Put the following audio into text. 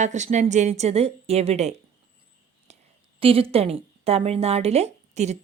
കൃഷ്ണൻ ജനിച്ചത് എവിടെ? തിരുത്തണി, തമിഴ്നാടിലെ.